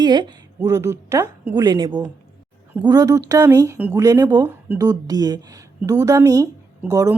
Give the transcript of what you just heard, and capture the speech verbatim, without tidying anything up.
দিয়ে গুঁড়ো দুধটা গুলে নেব। গুঁড়ো দুধটা আমি গুলে নেব দুধ দিয়ে। দুধ আমি গরম।